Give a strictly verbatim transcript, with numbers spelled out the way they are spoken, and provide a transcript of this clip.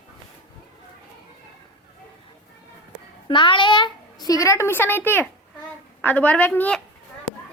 ನಾಳೆ cigarette mission ಐತಿ, ಅದು ಬರ್ಬೇಕು ನೀ.